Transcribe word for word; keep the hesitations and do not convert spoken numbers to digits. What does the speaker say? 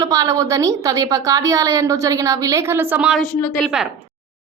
పాలవద్దని తెదేపా కార్యాలయంలో జరిగిన విలేకరుల సమావేశంలో తెలిపారు.